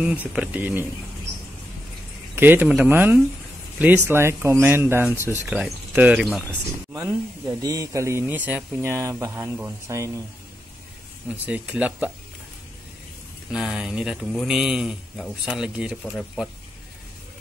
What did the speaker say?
Seperti ini. Oke teman-teman, please like, comment, dan subscribe. Terima kasih. Teman, jadi kali ini saya punya bahan bonsai nih, bonsai kelapa. Nah, ini udah tumbuh nih, nggak usah lagi repot-repot.